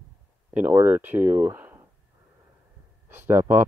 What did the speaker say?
In order to step up.